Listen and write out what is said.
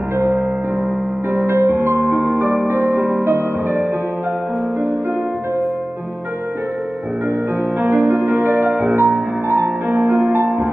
(no speech)